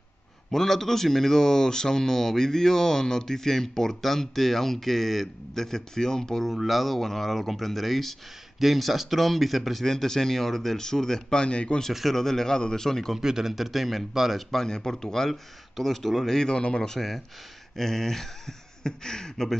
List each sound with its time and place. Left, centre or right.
0.5 s speech: centre
6.5 s speech: centre
11.4 s speech: left
11.9 s speech: centre
12.2 s speech: centre
13.1 s speech: centre
14.5 s speech: centre
16.3 s speech: centre